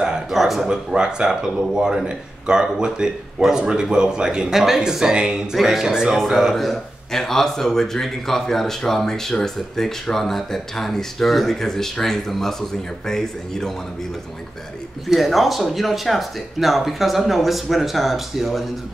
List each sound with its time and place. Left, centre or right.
0.3 s speech: centre
0.7 s speech: centre
6.1 s a man's voice: centre
15.0 s speech: centre